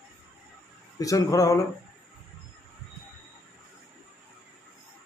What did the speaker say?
পিছন ঘোরা হলো।